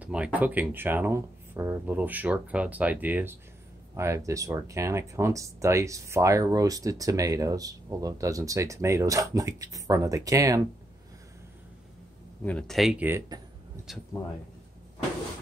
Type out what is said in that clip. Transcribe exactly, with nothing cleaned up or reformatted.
To my cooking channel for little shortcuts, ideas. I have this organic Hunt's Dice fire roasted tomatoes, although it doesn't say tomatoes on the front of the can. I'm gonna take it. I took my